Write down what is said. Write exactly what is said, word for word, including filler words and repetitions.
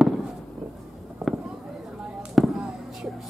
Two.